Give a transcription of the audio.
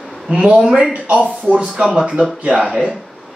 Moment of force का मतलब क्या है?